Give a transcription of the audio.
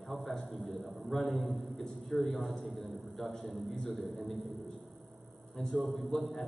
How fast can you get it up and running, get security on it, take it into production? These are their indicators. And so if we look at